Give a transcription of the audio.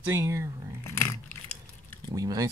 Stay here right now. We might.